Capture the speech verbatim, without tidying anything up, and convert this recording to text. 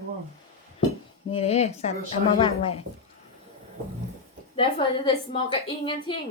นี่เลยสัตว์เอามาวางไว้ Därför det smakar ingenting.